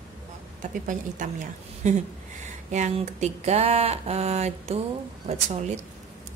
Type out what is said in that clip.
Tapi banyak hitamnya. Yang ketiga itu white solid.